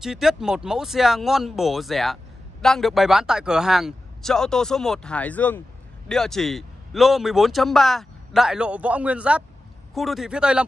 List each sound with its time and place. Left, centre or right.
0.0 s a man's voice: centre